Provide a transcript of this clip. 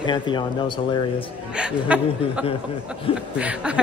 Pantheon. That was hilarious.